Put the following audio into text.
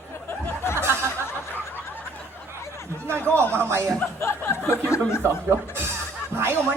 นั่นเขาออกมาทำไมอ่ะ เขาคิดว่ามีสองยก หายออกมา